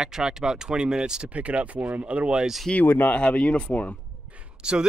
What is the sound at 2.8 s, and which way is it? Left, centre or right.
Speech, left.